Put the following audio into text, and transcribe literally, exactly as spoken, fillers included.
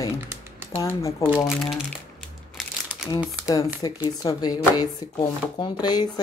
Tá? Na colônia Instância aqui só veio esse combo com três.